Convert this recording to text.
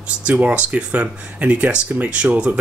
Do ask if any guests can make sure that